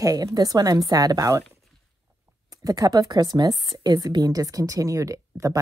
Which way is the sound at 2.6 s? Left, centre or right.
Right.